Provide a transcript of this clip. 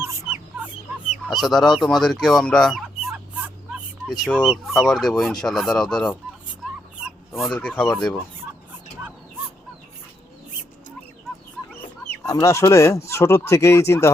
আচ্ছা দাঁড়াও, তোমাদেরকেও আমরা কিছু খাবার দেবো ইনশাল্লাহ। দাঁড়াও দাঁড়াও, তোমাদেরকে খাবার দেব। আমরা আসলে ছোটোর থেকেই চিন্তা।